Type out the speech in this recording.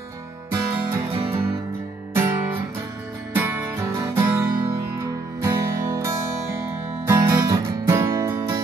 (no speech)